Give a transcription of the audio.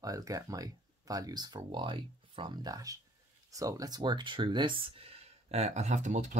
I'll get my values for y from that. So let's work through this. I'll have to multiply.